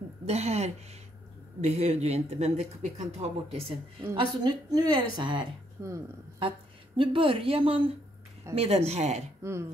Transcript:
Det här behövde ju inte, men vi kan ta bort det sen. Alltså nu är det så här att nu börjar man med den här.